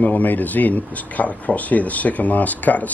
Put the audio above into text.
Millimeters in, just cut across here, the second last cut. It